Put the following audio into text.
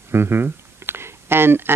Mm-hmm. And